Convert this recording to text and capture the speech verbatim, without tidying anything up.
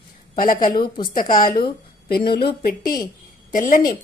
పలకలు, పుస్తకాలు, పెన్నులు పెట్టి తెల్లని.